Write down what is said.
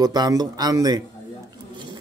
Botando, ande.